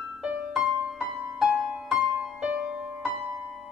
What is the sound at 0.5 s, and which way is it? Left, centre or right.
Music, centre.